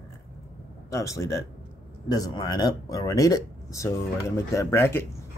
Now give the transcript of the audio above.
Obviously that doesn't line up where I need it, so I gotta make that bracket.